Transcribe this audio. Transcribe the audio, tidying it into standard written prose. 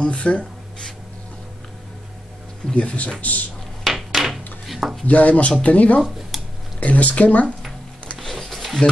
11, 16. Ya hemos obtenido el esquema de